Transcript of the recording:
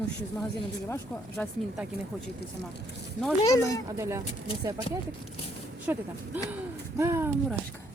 Що з магазину дуже важко. Жасмін так і не хоче йти сама ножками. Аделя несе пакетик. Що ти там? А, мурашка.